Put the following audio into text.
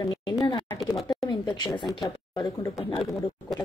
నిన్న నాటికి మొత్తం ఇన్ఫెక్షన్ల సంఖ్య 11.43 కోట్ల.